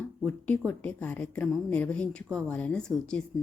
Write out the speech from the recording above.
ఉట్టి కొట్టే కార్యక్రమం నిర్వహించుకోవాలని సూచిస్తుంది.